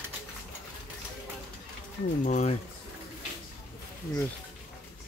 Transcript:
Oh my. Look at this.